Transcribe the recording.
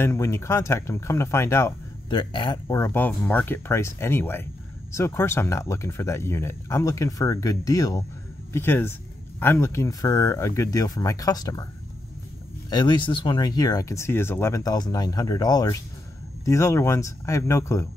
And when you contact them, come to find out they're at or above market price anyway. So of course I'm not looking for that unit. I'm looking for a good deal because I'm looking for a good deal for my customer. At least this one right here I can see is $11,900. These other ones, I have no clue.